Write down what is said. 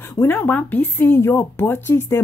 We not want be seeing your butt cheeks.